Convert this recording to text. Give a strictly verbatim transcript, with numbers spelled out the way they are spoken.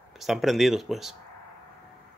Que están prendidos, pues.